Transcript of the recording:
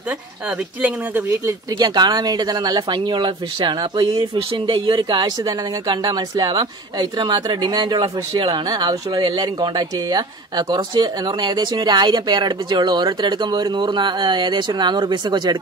വിറ്റില്ലെങ്കിൽ നിങ്ങൾക്ക് വീട്ടിലിട്ടിരിക്കാൻ കാണാൻ വേണ്ടി തന്നെ നല്ല ഭംഗിയുള്ള ഫിഷാണ്. അപ്പോൾ ഈ ഫിഷിന്റെ ഈ ഒരു കാഴ്ച തന്നെ നിങ്ങൾക്ക് കണ്ടാൽ മനസ്സിലാവാം ഇത്രമാത്രം ഡിമാൻഡുള്ള ഫിഷുകളാണ്. ആവശ്യമുള്ളവർ എല്ലാവരും കോൺടാക്ട് ചെയ്യുക. കുറച്ച് എന്ന് പറഞ്ഞാൽ ഏകദേശം ഒരു 1000 പേർ അടുപ്പിച്ചേ ഉള്ളൂ. ഓരോരുത്തർ എടുക്കുമ്പോൾ ഒരു 100 ഏകദേശം ഒരു 400 പീസൊക്കെ വെച്ച്.